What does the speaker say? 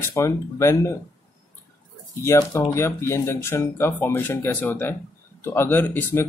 Next point, when ये आपका हो गया पीएन जंक्शन का फॉर्मेशन कैसे होता है। तो अगर इसमें